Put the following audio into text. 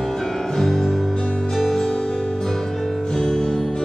(no speech)